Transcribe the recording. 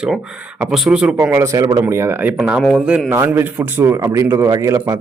அப்போ சுறுசுறுப்பாக அவங்களால செயல்பட முடியாது. இப்போ நாம் வந்து non veg foods அப்படின்றது வகையில்.